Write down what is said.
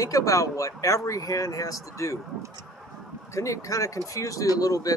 Think about what every hand has to do. Can it kind of confuse you a little bit?